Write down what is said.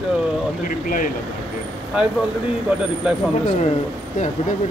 Reply येयला? I have already got a reply from the Supreme Court. ते affidavit.